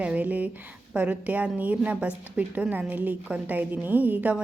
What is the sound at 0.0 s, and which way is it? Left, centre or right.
Speech, right.